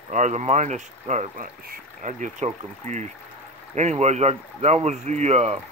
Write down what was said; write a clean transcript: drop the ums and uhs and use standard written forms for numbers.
Or the minus, I get so confused. Anyways, that was the